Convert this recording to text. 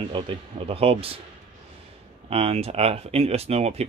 Or the hubs. And I'm interested to know what people